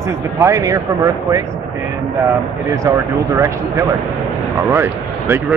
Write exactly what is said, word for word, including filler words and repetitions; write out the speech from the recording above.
This is the Pioneer from Earthquake, and um, it is our dual direction tiller. All right. Thank you very